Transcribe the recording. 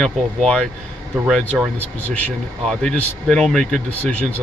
Example of why the Reds are in this position. They don't make good decisions.